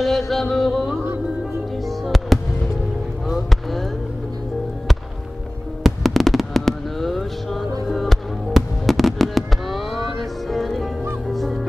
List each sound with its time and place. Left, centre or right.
0.0 s music: centre
3.3 s a sound: centre
5.9 s fireworks: centre
7.9 s music: centre